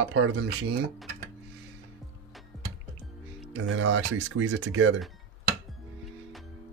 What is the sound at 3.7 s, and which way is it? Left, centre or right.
Speech, right.